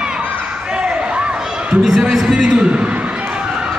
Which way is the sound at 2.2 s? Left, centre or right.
Right.